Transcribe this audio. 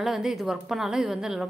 வந்து இது ஒர்க் பண்ணாலும் இது வந்து.